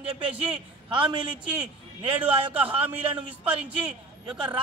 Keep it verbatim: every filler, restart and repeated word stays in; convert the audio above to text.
చెప్పేసి హామీలు ఇచ్చి నేడు ఆ యొక్క హామీలను విస్మరించి ఈ యొక్క.